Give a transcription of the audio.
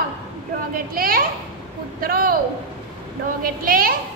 Dog એટલે કૂતરો. Dog એટલે.